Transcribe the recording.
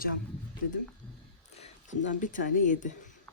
Dedim. Bundan bir tane yedi.